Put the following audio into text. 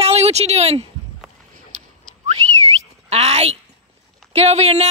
Callie, what you doing? Get over here now.